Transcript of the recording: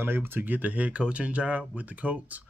Unable to get the head coaching job with the Colts.